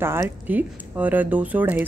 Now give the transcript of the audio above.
Start थी और 200-250।